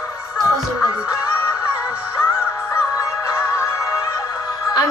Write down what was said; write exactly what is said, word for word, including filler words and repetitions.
Troisième.